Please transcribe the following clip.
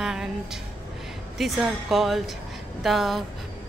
And these are called the